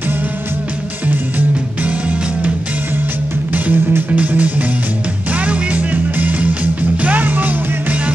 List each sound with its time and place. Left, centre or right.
1.8 s music: right
3.5 s music: right
4.1 s music: right